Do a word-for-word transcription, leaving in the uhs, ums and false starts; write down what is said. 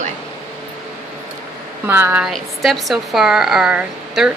My steps so far are thirteen.